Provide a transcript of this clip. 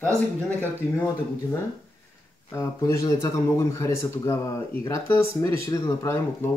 Тази година, както и миналата година, понеже на децата много им хареса тогава играта, сме решили да направим отново.